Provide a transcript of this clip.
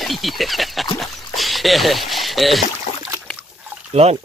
Lên.